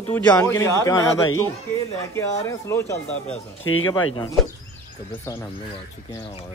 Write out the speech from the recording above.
तू जान के नहीं चुका ना भाई। चुक के लेके आ रहे हैं, स्लो चलता ਪਿਆ। ठीक है भाईजान। कब्रिस्तान हम लोग आ चुके हैं और।